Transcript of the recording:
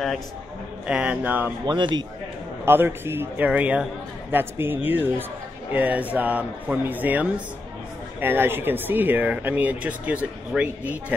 And one of the other key area that's being used is for museums. And as you can see here, I mean, it just gives it great detail.